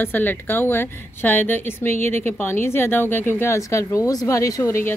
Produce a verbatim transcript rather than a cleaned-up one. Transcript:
सा लटका हुआ है, शायद इसमें ये देखें पानी ज़्यादा हो गया, क्योंकि आजकल रोज़ बारिश हो रही है।